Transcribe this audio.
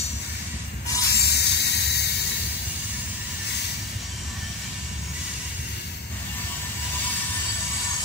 (no speech)